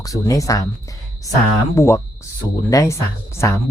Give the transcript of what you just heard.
0 ได้ 3 3 บวก 0 ได้ 3 3